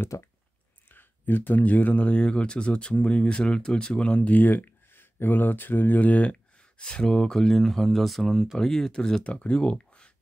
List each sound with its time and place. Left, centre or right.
0.9 s speech: left
4.1 s speech: left
4.9 s speech: left
6.8 s speech: left
7.1 s speech: centre
9.2 s speech: left